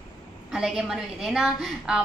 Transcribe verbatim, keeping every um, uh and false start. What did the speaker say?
అలాగే మనం ఏదైనా.